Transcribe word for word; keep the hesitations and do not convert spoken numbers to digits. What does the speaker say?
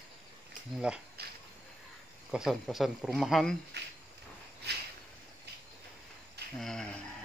Inilah kawasan-kawasan perumahan. Nah.